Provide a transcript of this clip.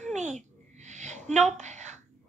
Me. Nope.